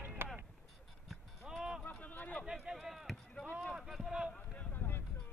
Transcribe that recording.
No, Mario! No, piccolo!